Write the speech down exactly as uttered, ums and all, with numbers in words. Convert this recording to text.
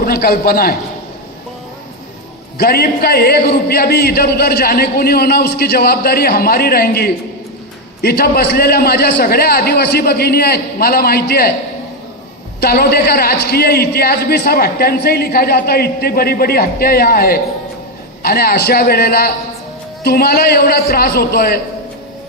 पूर्ण कल्पना है। गरीब का एक रुपया भी इधर उधर जाने को नहीं होना, उसकी जवाबदारी हमारी रहेंगी। इथं बसलेल्या माझ्या सगळ्या आदिवासी भगिनी आहेत, मला माहिती आहे। तलोदे का राजकीय इतिहास भी सब हट्ट्यांसे ही लिखा जाता है। इतनी बड़ी बड़ी हट्टियां यहाँ है आणि अशा वेळेला तुम्हाला एवढा त्रास होतोय।